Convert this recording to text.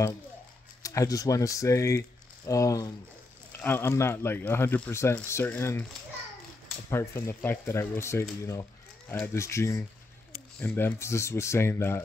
I just want to say, I'm not like 100% certain, apart from the fact that I will say that, you know, I had this dream, and the emphasis was saying that.